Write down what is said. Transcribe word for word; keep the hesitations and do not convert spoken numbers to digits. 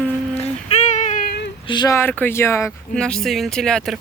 Жарко як. Наш цей вентилятор.